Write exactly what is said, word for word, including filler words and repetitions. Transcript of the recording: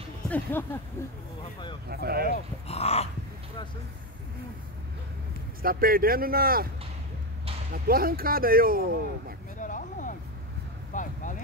Rafael. Rafael. Você tá perdendo na, na tua arrancada aí, ô Marcos. Melhorar o arranque. Vai, valeu.